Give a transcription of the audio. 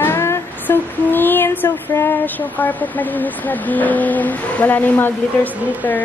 So clean, so fresh. Yung carpet malinis na din. Wala na yung mga glitters.